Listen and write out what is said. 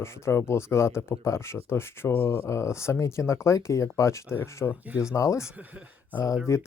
Що треба було сказати по-перше, то що самі ті наклейки, як бачите, якщо дізнались, від